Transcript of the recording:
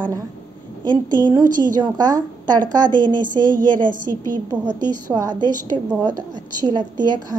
इन तीनों चीज़ों का तड़का देने से ये रेसिपी बहुत ही स्वादिष्ट, बहुत अच्छी लगती है खाने।